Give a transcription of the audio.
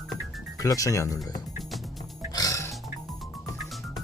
클락션이 안 울려요.